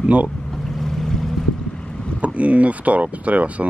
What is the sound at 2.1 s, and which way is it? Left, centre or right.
Speech, right.